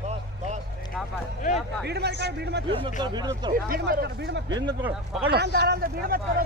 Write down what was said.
भीड़ मत करो, भीड़ मत करो, भीड़ मत करो, भीड़ मत करो, भीड़ मत करो, भीड़ मत पकड़ो, पकड़ लो। आराम से, आराम से, भीड़ मत करो।